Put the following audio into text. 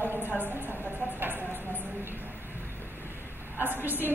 Ինձ հարցնել ցանկացած հարց նրանց մասին, ինչ կա։ As Christine